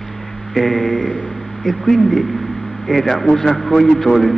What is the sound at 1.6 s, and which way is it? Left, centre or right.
A man's voice, centre.